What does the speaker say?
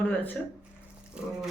রয়েছে।